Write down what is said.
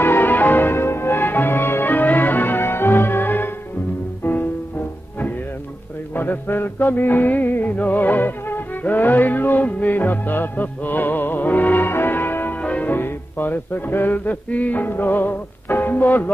Siempre igual es el camino que ilumina hasta sol, y parece que el destino nos lo